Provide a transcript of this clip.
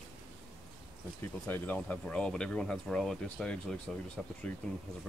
Like people say they don't have Varroa, but everyone has Varroa at this stage, like, so you just have to treat them as a